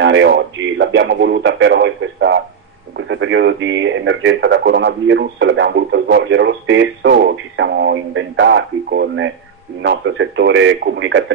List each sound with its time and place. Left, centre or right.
0.0 s speech: right